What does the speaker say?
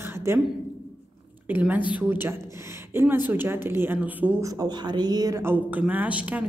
نستخدم المنسوجات. المنسوجات اللي هي أنه صوف أو حرير أو قماش كانوا.